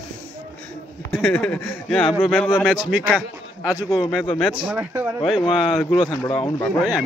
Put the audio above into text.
यहाँ हाम्रो man of the match Mika, आजको man of the match है, उहाँ गोरुबथानबाट आउनुभएको है। हामी।